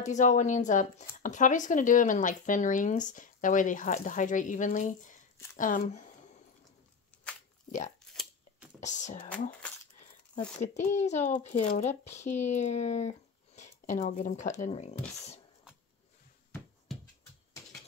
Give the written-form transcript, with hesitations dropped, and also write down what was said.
These all onions up. I'm probably just going to do them in like thin rings. That way they dehydrate evenly. Yeah. So let's get these all peeled up here and I'll get them cut in rings.